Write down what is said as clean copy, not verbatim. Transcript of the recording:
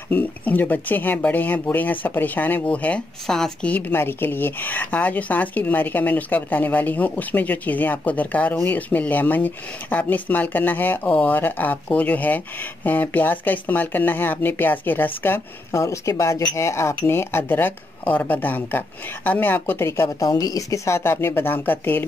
जो बच्चे हैं, बड़े हैं, बूढ़े हैं, सब परेशान हैं, वो है सांस की बीमारी के लिए। आज जो सांस की बीमारी का मैं नुस्खा बताने वाली हूँ उसमें जो चीज़ें आपको दरकार होंगी उसमें लेमन आपने इस्तेमाल करना है और आपको जो है प्याज का इस्तेमाल करना है, आपने प्याज के रस का, और उसके बाद जो है आपने अदरक और बादाम का। अब मैं आपको तरीका बताऊंगी। इसके साथ आपने बादाम का तेल।